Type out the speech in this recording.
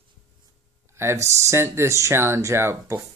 I've sent this challenge out before.